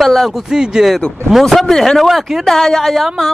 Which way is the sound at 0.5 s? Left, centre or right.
Centre.